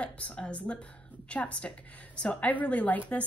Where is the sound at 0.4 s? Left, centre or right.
Left.